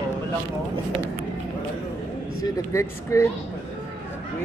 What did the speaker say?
See the big squid?